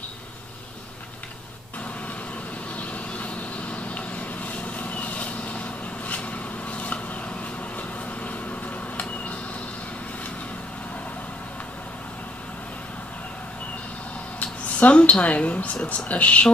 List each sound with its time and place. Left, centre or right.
2.7 s vehicle: left
7.7 s a sound: left
14.4 s speech: left